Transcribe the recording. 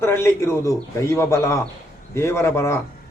ಅದರಲ್ಲಿ ಇರುವುದು ದೈವ ಬಲ, ದೇವರ ಬಲ.